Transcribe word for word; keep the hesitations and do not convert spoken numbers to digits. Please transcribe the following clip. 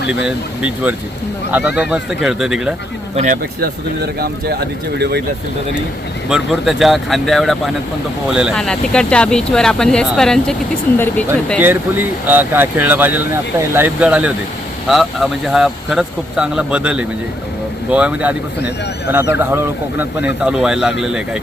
म्हणजे बीचवरची. आता तो मस्त खेळतोय तिकडं. पण यापेक्षा जास्त तुम्ही जर का आमचे आधीचे व्हिडिओ बघितले असतील तर त्यांनी भरपूर त्याच्या खांद्या एवढ्या पाण्यात पण तो पोहलेला आहे. हा ना, तिकडच्या बीचवर आपण एस्परनचे किती सुंदर बीच पण होते. केअरफुली काय खेळलं पाहिजे. आणि आता हे लाईफ गार्ड आले होते. हा अ, म्हणजे हा खरंच खूप चांगला बदल आहे. म्हणजे अ, गोव्यामध्ये आधीपासून आहेत, पण आता आता हळूहळू कोकणात पण हे चालू व्हायला लागलेलं आहे काही.